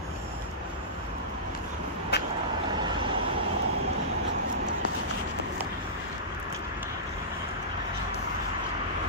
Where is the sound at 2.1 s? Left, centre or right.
Left.